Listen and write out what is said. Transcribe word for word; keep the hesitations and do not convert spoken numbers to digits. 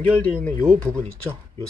연결되어 있는 요 부분 있죠. 요.